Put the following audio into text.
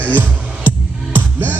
Now.